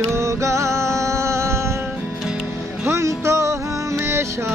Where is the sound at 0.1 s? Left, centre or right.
Right.